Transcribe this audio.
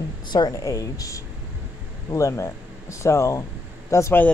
Certain age limit. So that's why they